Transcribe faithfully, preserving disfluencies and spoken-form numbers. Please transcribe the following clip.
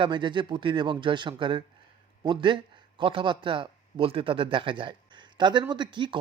মেজাজে পুতিন এবং জয়শঙ্করের মধ্যে কথাবার্তা বলতে তাদের দেখা যায়। তাদের মধ্যে কি?